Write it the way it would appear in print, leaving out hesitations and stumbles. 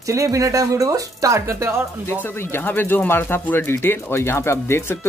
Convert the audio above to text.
चलिए बिना time video को स्टार्ट करते हैं। और देख सकते हो यहाँ पे जो हमारा था पूरा डिटेल, और यहाँ पे आप देख सकते हो।